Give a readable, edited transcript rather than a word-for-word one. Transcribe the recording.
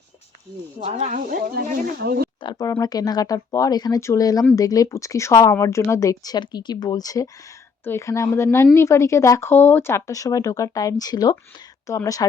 তারপর আমরা কেনাকাটার পর এখানে চলে এলাম। দেখলেই পুচকি সব আমার জন্য দেখছে আর কি কি বলছে। তো এখানে আমাদের নান্নি বাড়িকে দেখো, 4টার সময় ঢোকার টাইম ছিল, তো আমরা সাড়ে